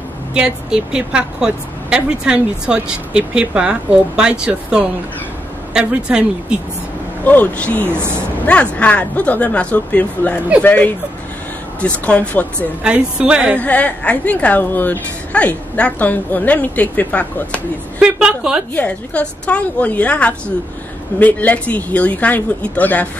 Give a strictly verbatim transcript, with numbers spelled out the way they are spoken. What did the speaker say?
Get a paper cut every time you touch a paper or bite your tongue every time you eat? Oh jeez, that's hard. Both of them are so painful and very discomforting. I swear. Uh-huh. I think I would. Hi, that tongue on. Let me take paper cut, please. Paper cut? Yes, because tongue on, you don't have to make let it heal. You can't even eat other.